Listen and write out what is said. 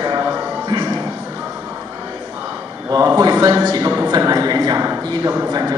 我会分几个部分来演讲。第一个部分就。